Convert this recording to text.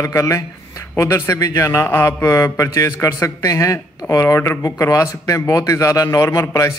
कर लें, उधर से भी जो है ना आप परचेज़ कर सकते हैं और ऑर्डर बुक करवा सकते हैं। बहुत ही ज़्यादा नॉर्मल प्राइस।